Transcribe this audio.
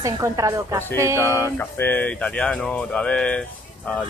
Encontrado café. Cosita, café italiano otra vez, a